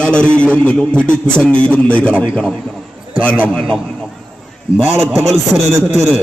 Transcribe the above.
ഗാലറിയിൽ ഒന്ന് പിടിച്ചങ്ങിരുന്നേക്കണം. കാരണം നാളത്തെ മത്സരത്തിന്.